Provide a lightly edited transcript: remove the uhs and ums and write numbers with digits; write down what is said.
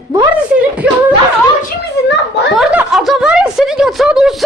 Bu arada senin piyanonun Lan o kimizin lan? Bu arada ada var ya, senin yatağın olsun.